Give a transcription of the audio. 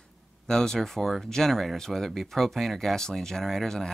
Those are for generators, whether it be propane or gasoline generators, and I